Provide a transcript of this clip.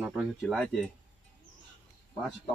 Nó tôi chỉ lái chị. Ba chỉ.